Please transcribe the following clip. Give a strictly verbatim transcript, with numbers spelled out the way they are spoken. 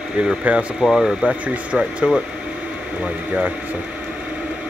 either a power supply or a battery straight to it. Away you go. So.